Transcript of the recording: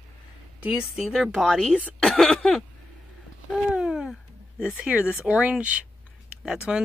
Do you see their bodies? This here, this orange, that's one of